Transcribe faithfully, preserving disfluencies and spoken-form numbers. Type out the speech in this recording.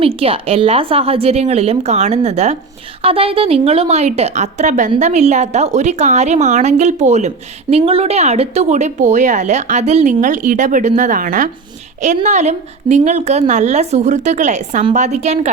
മിക്ക എല്ലാ സാഹചര്യങ്ങളിലും കാണുന്നത്. അതായത് നിങ്ങളുമായിട്ട് അത്ര ബന്ധമില്ലാത്ത ഒരു കാര്യമാണെങ്കിൽ പോലും നിങ്ങളുടെ അടുത്തുകൂടി പോയാൽ അതിൽ നിങ്ങൾ ഇടപെടുന്നതാണ്. എന്നാലും നിങ്ങൾക്ക് നല്ല സുഹൃത്തുക്കളെ സമ്പാദിക്കാൻ.